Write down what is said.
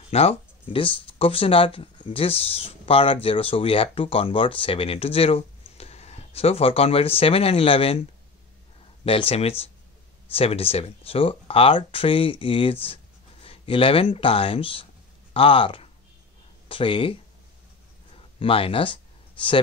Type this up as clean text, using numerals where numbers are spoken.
Now this coefficient are this part are 0, so we have to convert 7 into 0. So for converting 7 and 11, the LCM is 77. So R3 is 11 times R3 minus 7.